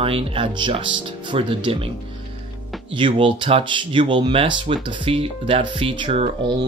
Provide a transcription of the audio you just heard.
Adjust for the dimming. You will mess with that feature only.